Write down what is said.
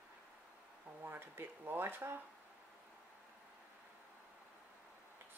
I want it a bit lighter.